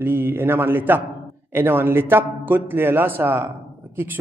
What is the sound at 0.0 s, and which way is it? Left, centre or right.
A man's voice, right.